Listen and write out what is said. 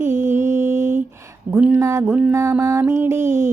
గున్న గున్న మామిడి.